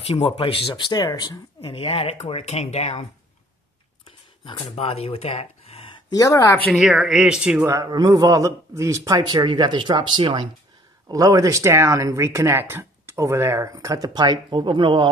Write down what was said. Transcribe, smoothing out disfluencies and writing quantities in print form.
A few more places upstairs in the attic where it came down. Not going to bother you with that. The other option here is to remove all these pipes here. You got this drop ceiling. Lower this down and reconnect over there. Cut the pipe, open it all.